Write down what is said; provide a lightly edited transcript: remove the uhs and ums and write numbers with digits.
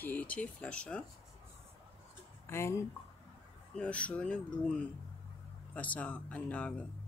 PET-Flasche eine schöne Blumenwasseranlage.